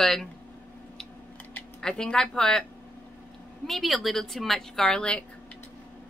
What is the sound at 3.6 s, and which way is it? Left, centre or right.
A woman's voice, centre.